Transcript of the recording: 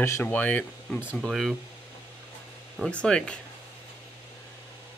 And white and some blue. It looks like.